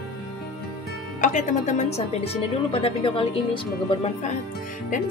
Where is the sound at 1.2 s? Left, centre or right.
Centre.